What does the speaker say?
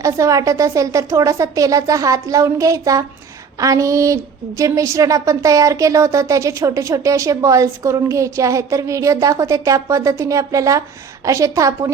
असं वाटत असेल तर थोडासा तेलाचा हात लावून घ्यायचा आणि जे मिश्रण आपण तयार केलं होतं त्याचे छोटे छोटे असे बॉल्स करून घ्यायचे आहेत. तर व्हिडिओ दाखवते त्या पद्धतीने आपल्याला असे थापून.